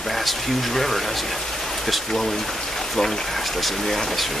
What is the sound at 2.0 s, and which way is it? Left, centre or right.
Rain, centre.